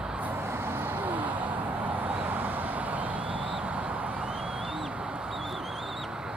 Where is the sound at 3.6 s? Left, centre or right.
Right.